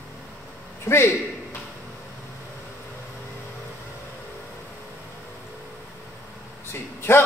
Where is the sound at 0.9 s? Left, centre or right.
Left.